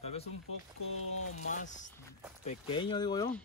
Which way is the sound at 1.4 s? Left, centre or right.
Left.